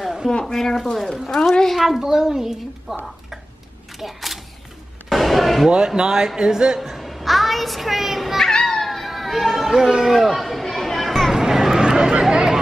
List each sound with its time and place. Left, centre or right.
0.0 s a sound: centre
0.5 s speech: centre
1.8 s a woman's voice: centre
4.0 s speech: centre
5.1 s a sound: centre
5.7 s a man's voice: right
6.8 s a child's voice: centre
8.4 s music: centre
9.0 s chatter: centre
11.3 s vehicle: centre